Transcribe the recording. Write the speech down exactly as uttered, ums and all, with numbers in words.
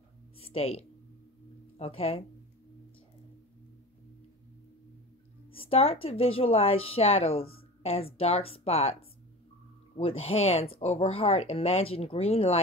state. Okay? Start to visualize shadows as dark spots. With hands over heart, imagine green light.